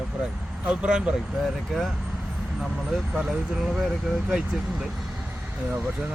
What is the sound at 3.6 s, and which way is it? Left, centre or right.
Speech, centre.